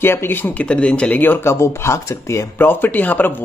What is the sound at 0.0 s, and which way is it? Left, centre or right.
Speech, left.